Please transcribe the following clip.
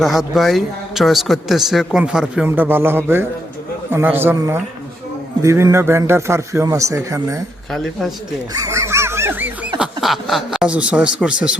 রাহাত ভাই চয়েস করতেছে কোন পারফিউমটা ভালো হবে ওনার জন্য। বিভিন্ন ব্র্যান্ডের পারফিউম আছে এখানে। খালি ফার্স্টে। রাজু চয়েস করছে।